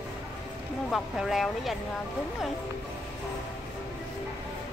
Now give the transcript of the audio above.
Mua bọc thèo lèo để dành cúng đi.